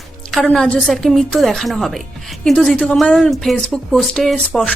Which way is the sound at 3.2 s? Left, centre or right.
Centre.